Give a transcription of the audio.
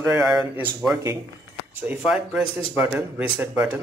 Iron is working. So if I press this button, reset button,